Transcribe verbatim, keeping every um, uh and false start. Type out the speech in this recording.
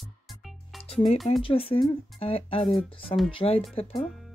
To make my dressing, I added some dried pepper.